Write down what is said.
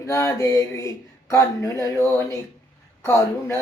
Durgadevi కన్నులలోని Karuna.